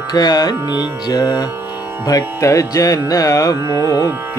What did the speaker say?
ನಿಜ ಭಕ್ತ ಜನ ಮುಕ್ತಿ.